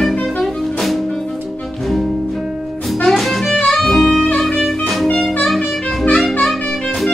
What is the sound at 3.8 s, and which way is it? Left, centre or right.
Saxophone, centre.